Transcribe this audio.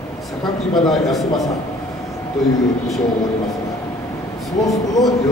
榊原康政という武将がおりますが、その人の